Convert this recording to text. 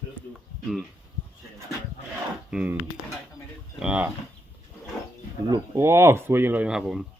ลูกโอ้สวยจังเลยนะครับผม